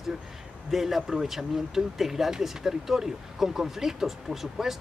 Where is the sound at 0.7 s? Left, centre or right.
Centre.